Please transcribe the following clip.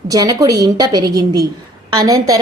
జనకుడి ఇంట పెరిగింది. అనంతరం.